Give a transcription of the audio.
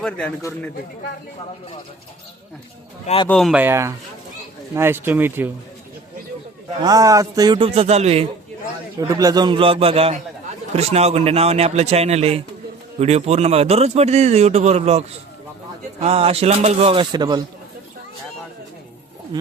ध्यान करून येते. काय पाहून भैया, nice to meet you. हा, आज तर यूट्यूबचा चालू आहे. यूट्यूबला जाऊन ब्लॉग बघा. कृष्णा अवगुंडे नावाने आपलं चॅनल आहे. व्हिडिओ पूर्ण बघा. दररोज पडते यूट्यूबवर ब्लॉग्स. हा, असे लंबल ब्लॉग असते डबल.